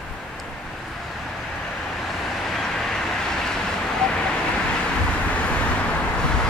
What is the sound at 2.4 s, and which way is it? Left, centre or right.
Vehicle, centre.